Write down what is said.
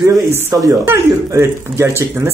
Ve ıskalıyor. Hayır. Evet, bu gerçekten de.